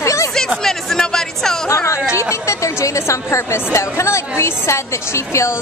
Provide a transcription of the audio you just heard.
6 minutes and nobody told her. Do you think that they're doing this on purpose, though? Kind of like Reese said that she feels